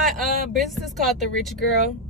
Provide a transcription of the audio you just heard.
My business is called The Rich Girl.